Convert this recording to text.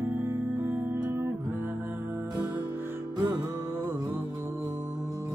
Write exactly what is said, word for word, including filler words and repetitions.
Road.